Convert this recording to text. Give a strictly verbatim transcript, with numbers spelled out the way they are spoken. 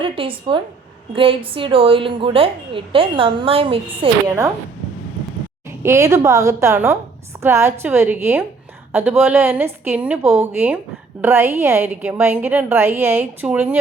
ഒരു teaspoon grape seed ഓയിലും കൂടെ ഇട്ട് നന്നായി മിക്സ് ചെയ്യണം. ഏത് ഭാഗത്താണോ സ്ക്രാച്ച് വരികയും അതുപോലെ തന്നെ സ്കിന്ന് പോവുകയും ഡ്രൈ ആയിരിക്കും, ഭയങ്കര ഡ്രൈ ആയി ചുളിഞ്ഞ്.